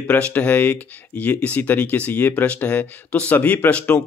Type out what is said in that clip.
पृष्ठ है एक, ये इसी तरीके से ये पृष्ठ है। तो सभी पृष्ठों।